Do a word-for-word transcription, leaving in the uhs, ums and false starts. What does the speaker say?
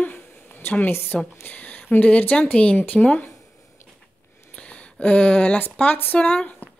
Ci ho messo un detergente intimo, eh, la spazzola.